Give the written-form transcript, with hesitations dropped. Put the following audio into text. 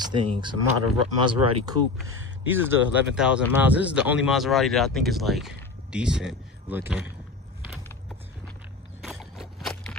Thing, some Maserati coupe. These is the 11,000 miles. This is the only Maserati that I think is like decent looking.